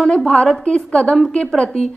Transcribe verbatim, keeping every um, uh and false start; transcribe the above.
उन्होंने भारत के इस कदम के प्रति।